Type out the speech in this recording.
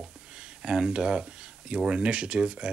And your initiative.